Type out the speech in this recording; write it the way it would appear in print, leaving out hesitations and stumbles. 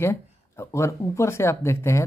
है। अगर ऊपर से आप देखते हैं।